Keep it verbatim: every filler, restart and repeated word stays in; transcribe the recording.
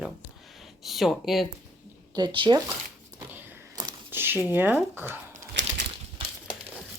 Все, это чек. Чек.